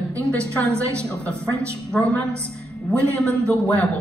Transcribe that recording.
English translation of the French romance William and the Werewolf.